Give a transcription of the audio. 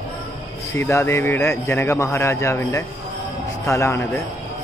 സീതാദേവിയുടെ ജനക മഹാരാജാവിന്റെ സ്ഥലമാണിത്.